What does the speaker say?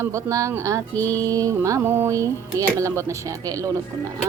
Lambot ng ating mamoy. Ayan, malambot na siya. Kaya lunod ko na.